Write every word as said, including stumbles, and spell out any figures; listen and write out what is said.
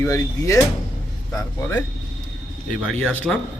Delivery দিয়ে তারপরে এই বাড়ি আসলাম।